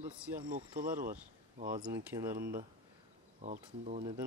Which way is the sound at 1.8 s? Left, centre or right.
Centre.